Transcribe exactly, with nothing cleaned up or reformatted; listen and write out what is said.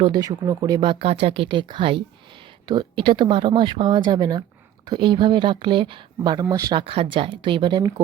রোদে শুকনো করে বা কাঁচা কেটে খাই। তো এটা তো বারো মাস পাওয়া যাবে না, তো এইভাবে রাখলে বারো মাস রাখা যায়। তো এবারে আমি।